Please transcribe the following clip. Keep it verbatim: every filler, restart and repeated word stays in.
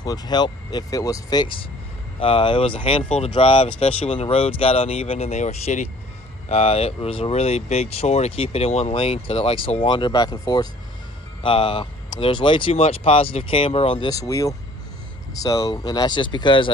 Would help if it was fixed. Uh, it was a handful to drive, especially when the roads got uneven and they were shitty. Uh, it was a really big chore to keep it in one lane because it likes to wander back and forth. Uh, there's way too much positive camber on this wheel. So, and that's just because